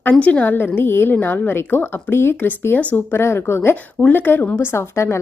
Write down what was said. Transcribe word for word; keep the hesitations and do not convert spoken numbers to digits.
அஞ்சு நாள்லேருந்து ஏழு நாள் வரைக்கும் அப்படியே கிறிஸ்பியாக சூப்பராக இருக்குங்க. உள்ளக்க ரொம்ப சாஃப்டாக.